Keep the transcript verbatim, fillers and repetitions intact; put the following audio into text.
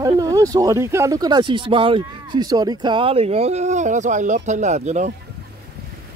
Hello, สวัสดีค่ะ Look at that, she's smiling. She's สวัสดีค่ะ That's why I love Thailand, you know.